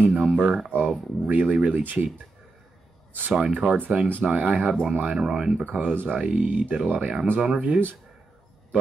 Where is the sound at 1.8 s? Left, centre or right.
Right.